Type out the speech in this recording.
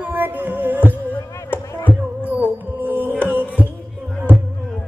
อดีตลูกนี้คิด